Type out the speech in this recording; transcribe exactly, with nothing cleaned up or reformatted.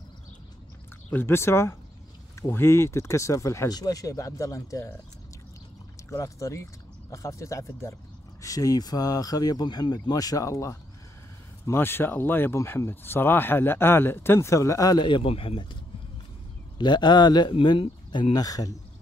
البسرة وهي تتكسر في الحلق. شوي شوي أبو عبد الله، انت وراك طريق، أخاف تتعب في الدرب. شيء فاخر يا أبو محمد، ما شاء الله ما شاء الله يا أبو محمد، صراحة لآلئ تنثر لآلئ يا أبو محمد، لآلئ من النخل.